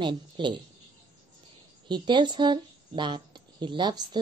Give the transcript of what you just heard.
And play. He tells her that he loves the